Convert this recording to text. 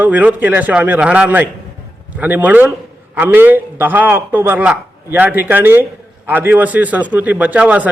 विरोध केल्याशिवाय आम्ही राहणार नाही. आणि म्हणून आम्ही 10 ऑक्टोबरला या ठिकाणी आदिवासी संस्कृती बचावासाठी.